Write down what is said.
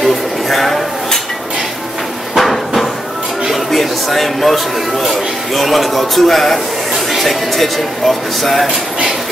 Do it from behind. You want to be in the same motion as well. You don't want to go too high. Take the tension off the side.